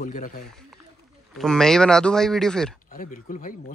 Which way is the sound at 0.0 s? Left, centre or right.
Left.